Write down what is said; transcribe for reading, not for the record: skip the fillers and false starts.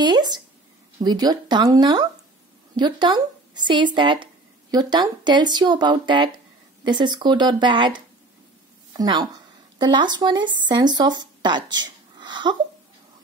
Taste with your tongue now. Your tongue says that, your tongue tells you about that this is good or bad. Now, the last one is sense of touch. How?